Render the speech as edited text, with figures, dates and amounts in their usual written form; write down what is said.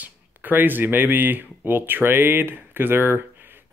Crazy. Maybe we'll trade because they're.